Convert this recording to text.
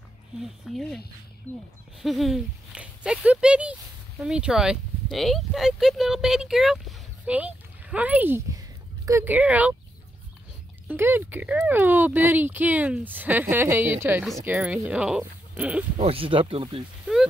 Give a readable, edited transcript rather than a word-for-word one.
Yes, he is. Yeah. Is that good, Betty? Let me try. Hey, good little Betty girl. Hey, hi. Good girl. Good girl, Bettykins. You tried to scare me, you know. Oh, she stepped on a piece.